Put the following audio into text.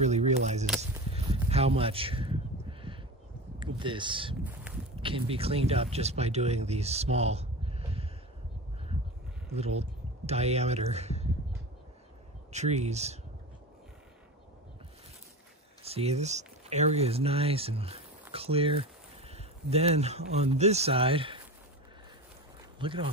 Really realizes how much this can be cleaned up just by doing these small little diameter trees. See, this area is nice and clear. Then on this side, look at all